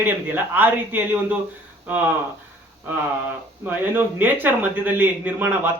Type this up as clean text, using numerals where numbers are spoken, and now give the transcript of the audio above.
ಇದೆಯಲ್ಲ, ಆ ರೀತಿಯಲ್ಲಿ ಒಂದು ಏನು ನೇಚರ್ ಮಧ್ಯದಲ್ಲಿ ನಿರ್ಮಾಣವಾಗ್ತಾ.